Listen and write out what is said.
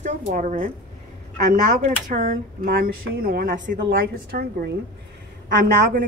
Distilled water in. I'm now going to turn my machine on. I see the light has turned green. I'm now going to